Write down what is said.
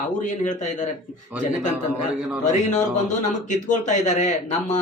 ಅವ್ರು ಏನ್ ಹೇಳ್ತಾ ಇದ್ದಾರೆ ಜನಕ್ಕಂತಂದ್ರೆ, ಹೊರಗಿನವ್ರು ಬಂದು ನಮಗ್ ಕಿತ್ಕೊಳ್ತಾ ಇದ್ದಾರೆ ನಮ್ಮ.